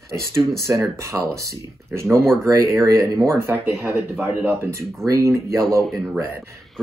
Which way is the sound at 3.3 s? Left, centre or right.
Right.